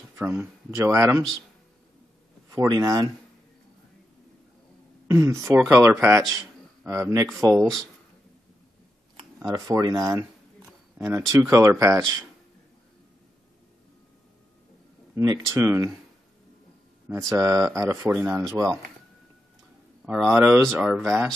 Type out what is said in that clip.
From Joe Adams, 49. Four-color patch of Nick Foles out of 49. And a two-color patch, Nick Toon. That's out of 49 as well. Our autos are Vass.